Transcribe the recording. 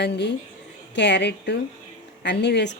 Carrot అన్నీ వేసుకు.